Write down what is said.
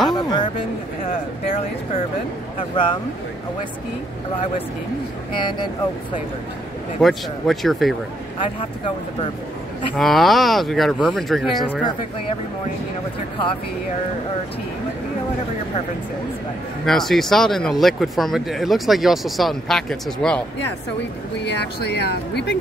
Have a bourbon, barrel-aged bourbon, a rum, a whiskey, a rye whiskey, and an oak flavored. What's your favorite? I'd have to go with the bourbon. Ah, we got a bourbon drinker Pairs perfectly every morning, you know, with your coffee or tea, you know, whatever your preference is. But, now, so you sell it in the liquid form. It looks like you also sell it in packets as well. Yeah, so we actually, we've been